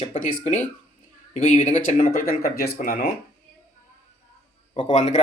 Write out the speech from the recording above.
చిప్ప తీసుకుని ఇగో ఈ విధంగా చిన్న ముక్కలు కింద కట్ చేసుకున్నాను. ఒక 100